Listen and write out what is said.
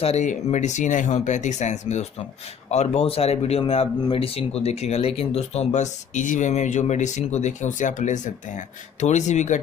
सारी मेडिसिन है homeopathic science में दोस्तों, और बहुत सारे वीडियो में आप मेडिसिन को देखेंगे, लेकिन दोस्तों बस इजी वे में जो मेडिसिन को देखें उसे आप ले सकते हैं। थोड़ी सी भी।